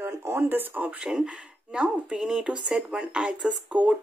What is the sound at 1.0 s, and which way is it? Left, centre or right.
Speech, centre.